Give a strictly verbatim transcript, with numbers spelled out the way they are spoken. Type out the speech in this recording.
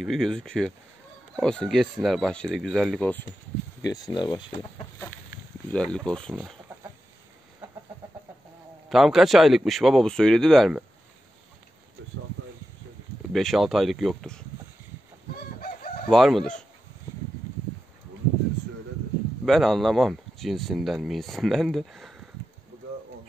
Gibi gözüküyor. Olsun, geçsinler bahçede, güzellik olsun. Geçsinler bahçede. Güzellik olsunlar. Tam kaç aylıkmış baba bu, söylediler mi? beş altı aylık bir şeydir. beş altı aylık yoktur. Var mıdır? Bunun cinsi öyledir. Ben anlamam cinsinden minsinden de. Bu da on.